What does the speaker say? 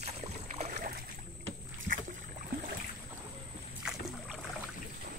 (no speech)